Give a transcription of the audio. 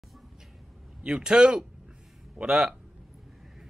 YouTube, what up?